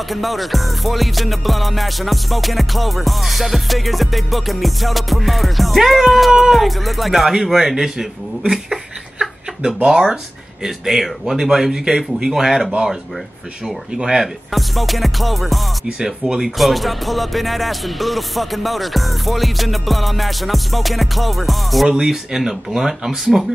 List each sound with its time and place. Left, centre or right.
0.1 s music: centre
6.5 s speech: centre
9.8 s speech: centre
13.9 s speech: centre
14.5 s music: centre
21.8 s speech: centre